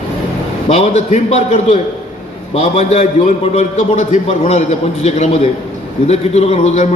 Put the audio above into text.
बाबांचा theme park करतोय. बाबांच्या जीवनपटावर इतका मोठा थीम पार्क होणार आहे त्या 25 एकरामध्ये. तिथं किती लोकांना रोजगार.